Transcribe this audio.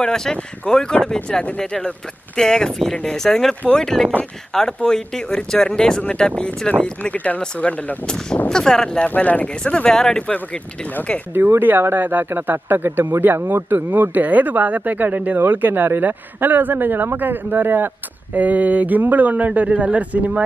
പക്ഷേ കോഴിക്കോട് ബീച്ചിൽ അതിന്റേതായിട്ടുള്ള പ്രത്യേക ഫീൽ ഉണ്ട്. പക്ഷേ നിങ്ങൾ പോയിട്ടില്ലെങ്കിൽ അവിടെ പോയിട്ട് ഒരു ചൊരണ്ടേസ് നിന്നിട്ട് ആ ബീച്ചിലൊന്ന് ഇരുന്ന് കിട്ടാനുള്ള സുഖമുണ്ടല്ലോ, അത് വേറെ ലെവലാണ് കേസ്. അത് വേറെ അടി പോയപ്പോൾ കിട്ടിയിട്ടില്ല. ഓക്കെ, ഡ്യൂട്ടി അവിടെ ഇതാക്കണ തട്ടൊക്കെ ഇട്ട് മുടി അങ്ങോട്ടും ഇങ്ങോട്ടും ഏത് ഭാഗത്തേക്കാണ് ഇടേണ്ടതെന്ന് ഓൾക്ക് തന്നെ അറിയില്ല. നല്ല രസമുണ്ട്. നമുക്ക് എന്താ പറയുക, ഗിമ്പിൾ കൊണ്ടുവന്നിട്ട് ഒരു നല്ലൊരു സിനിമ.